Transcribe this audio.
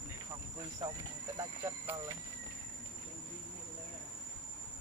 នេះខំអង្គុយសុំទៅដាច់ចិត្តដល់ហើយ។